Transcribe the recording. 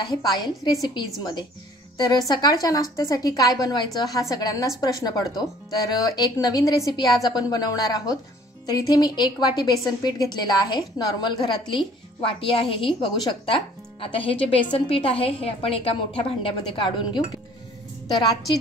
आहे पायल रेसिपीजमध्ये. तर सकाळच्या नाश्त्यासाठी काय बनवायचं हा सगळ्यांनाच प्रश्न पडतो. तर एक नवीन रेसिपी आज आपण बनवणार आहोत. तर इथे मी एक वाटी बेसन पीठ घेतलेला आहे, नॉर्मल घरातली वाटी आहे ही, बघू शकता. आता हे जे बेसन पीठ आहे हे आपण एका मोठ्या भांड्यामध्ये काढून घेऊ. तर आजची